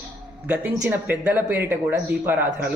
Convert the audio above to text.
గతించిన పెద్దల పేరిట కూడా దీపారాధనలు.